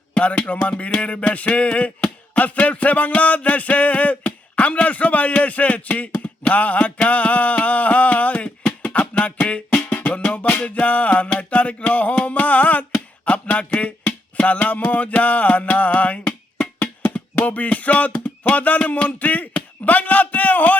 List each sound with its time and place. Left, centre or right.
0.3 s a man's voice: left
8.8 s a sound: left
10.2 s a man's voice: left
11.3 s music: left
15.7 s a man's voice: left
17.2 s music: left